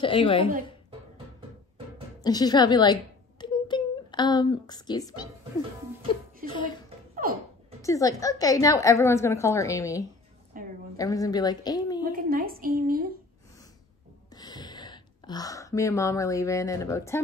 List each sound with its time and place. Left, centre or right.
0.0 s a woman's voice: centre
2.2 s a woman's voice: centre
6.4 s speech: centre
7.8 s a woman's voice: centre
10.5 s a sound: centre
11.0 s a woman's voice: centre
12.1 s a sound: right
14.3 s speech: centre